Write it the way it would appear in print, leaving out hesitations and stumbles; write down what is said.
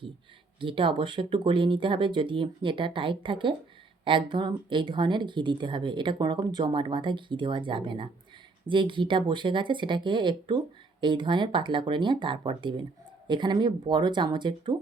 ঘিটা অবশ্যই একটু গলিয়ে নিতে হবে, যদি এটা টাইট থাকে একদম এই ধরনের ঘি দিতে হবে। এটা কোনোরকম জমাট বাঁধা ঘি দেওয়া যাবে না। যে ঘিটা বসে গেছে সেটাকে একটু এই ধরনের পাতলা করে নিয়ে তারপর দেবেন। এখানে আমি বড় চামচ একটু।